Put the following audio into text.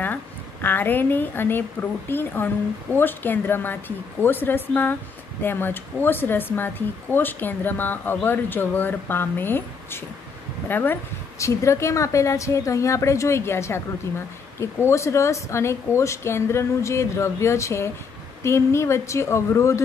RNA અને protein અણુ કોષ કેન્દ્રમાંથી કોષરસમાં તેમજ કોષરસમાંથી કોષ કેન્દ્રમાં અવર જવર પામે છે. બરાબર? છિદ્ર કેમ આપેલા છે? તો અહીંયા આપણે જોઈ ગયા છે આકૃતિમાં કે કોષરસ અને કોષ કેન્દ્રનું જે દ્રવ્ય છે તેમની વચ્ચે અવરોધ.